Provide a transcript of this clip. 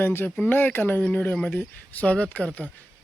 यांचे पुन्हा एका नवीन व्हिडिओमध्ये स्वागत करतो.